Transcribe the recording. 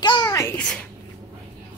Guys!